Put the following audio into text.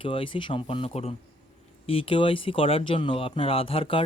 KYC সম্পন্ন করুন। E KYC করার জন্য আপনার আধার কার্ড।